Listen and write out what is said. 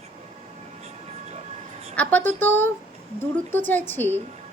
আপাতত দূরত্ব চাইছি।